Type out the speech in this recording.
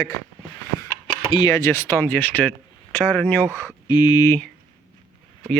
I jedzie stąd jeszcze czarniuch i.